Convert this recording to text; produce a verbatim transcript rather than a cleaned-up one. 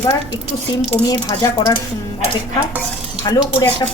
এবার একটু সিম কমিয়ে ভাজা করার অপেক্ষা, ভালো করে একটা।